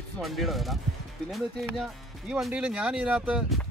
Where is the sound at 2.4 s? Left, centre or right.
Centre.